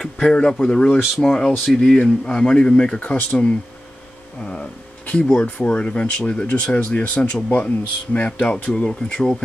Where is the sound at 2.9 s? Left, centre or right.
Left.